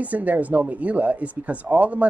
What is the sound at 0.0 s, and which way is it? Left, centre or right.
Speech, right.